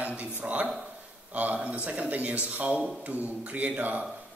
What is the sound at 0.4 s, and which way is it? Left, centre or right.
Speech, right.